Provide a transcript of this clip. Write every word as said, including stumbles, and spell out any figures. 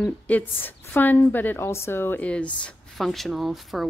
It's fun, but it also is functional for